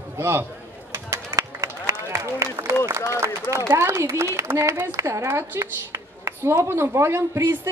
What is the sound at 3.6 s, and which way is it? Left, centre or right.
A woman's voice, right.